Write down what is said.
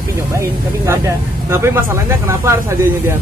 Tapi nyobain, tapi nggak ada. Tapi masalahnya kenapa harus hadiahnya di